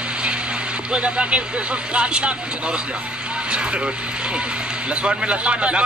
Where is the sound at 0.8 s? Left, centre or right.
Centre.